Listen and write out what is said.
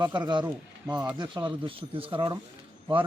ప్రభాకర్ గారు మా అధ్యక్ష వారి దృష్టికి తీసుకురావడం, వారు.